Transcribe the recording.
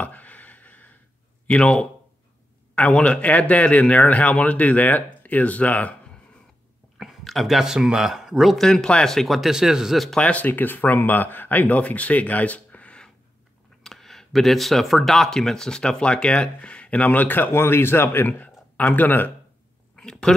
You know, I want to add that in there, and how I want to do that is I've got some real thin plastic. What this is, is this plastic is from, I don't even know if you can see it, guys, but it's for documents and stuff like that. And I'm going to cut one of these up, and I'm going to put